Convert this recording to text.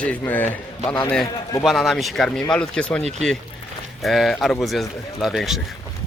Wzięliśmy banany, bo bananami się karmi malutkie słoniki, arbuz jest dla większych.